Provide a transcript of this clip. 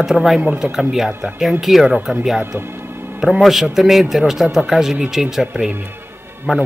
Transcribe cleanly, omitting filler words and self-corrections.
La trovai molto cambiata e anch'io ero cambiato. Promosso tenente, ero stato a casa in licenza premio, ma non